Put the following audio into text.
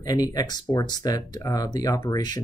any exports that the operation